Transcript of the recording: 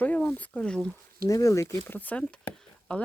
Що я вам скажу? Невеликий процент, але.